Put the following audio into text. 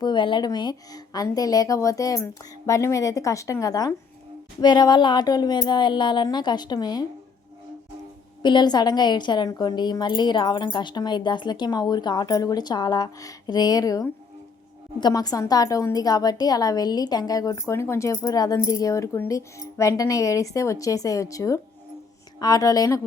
వెళ్ళడమే అంతే. లేకపోతే బండి మీద అయితే కష్టం కదా. వేరే వాళ్ళ ఆటోల మీద వెళ్ళాలన్నా కష్టమే. పిల్లలు సడన్గా ఏడ్చారనుకోండి మళ్ళీ రావడం కష్టమైద్ది. అసలుకే మా ఊరికి ఆటోలు కూడా చాలా రేరు. ఇంకా మాకు సొంత ఆటో ఉంది కాబట్టి అలా వెళ్ళి టెంకాయ కొట్టుకొని కొంచెంసేపు రథం తిరిగే వరకు ఉండి వెంటనే ఏడిస్తే వచ్చేసేయచ్చు. ఆటోలైనా.